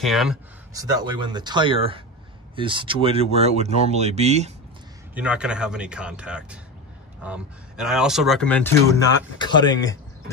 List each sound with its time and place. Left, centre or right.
0.0 s speech: centre
0.7 s speech: centre
5.1 s speech: centre